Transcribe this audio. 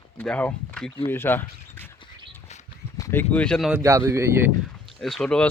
দেখো কি কুয়াশা, এই কুয়াশার নদীত গা ধুইবে। ইয়ে ছোট।